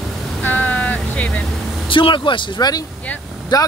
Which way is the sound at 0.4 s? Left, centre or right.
Left.